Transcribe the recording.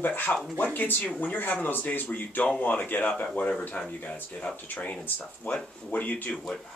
But what gets you when you're having those days where you don't want to get up at whatever time you guys get up to train and stuff? What do you do?